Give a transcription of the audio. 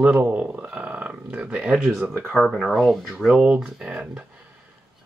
Little, the edges of the carbon are all drilled and